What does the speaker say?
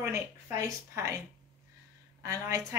Chronic face pain, and I